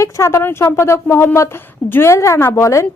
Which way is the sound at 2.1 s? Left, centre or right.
Left.